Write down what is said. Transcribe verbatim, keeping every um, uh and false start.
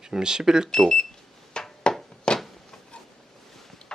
지금 십일 도.